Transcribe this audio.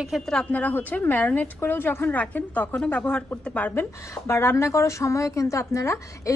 এক্ষেত্রে আপনারা হচ্ছে ম্যারিনেট করেও যখন রাখেন তখনও ব্যবহার করতে পারবেন, বা রান্না করার সময়ও কিন্তু আপনারা এই